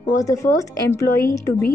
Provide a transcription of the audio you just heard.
was the first employee to be